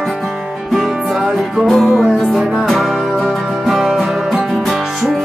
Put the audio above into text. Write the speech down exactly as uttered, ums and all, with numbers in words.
itzaliko ez dena.